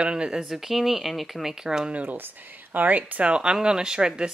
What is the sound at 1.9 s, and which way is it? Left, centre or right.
Speech, right.